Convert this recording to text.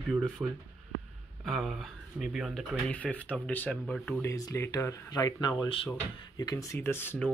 Beautiful. Maybe on the 25th of December, 2 days later. Right now also you can see the snow.